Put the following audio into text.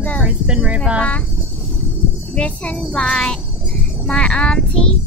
The Brisbane River. Written by my auntie.